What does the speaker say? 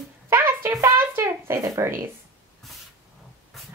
Faster, faster, say the birdies.